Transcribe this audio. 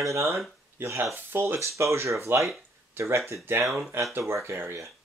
Turn it on, you'll have full exposure of light directed down at the work area.